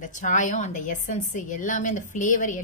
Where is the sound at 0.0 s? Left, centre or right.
Left.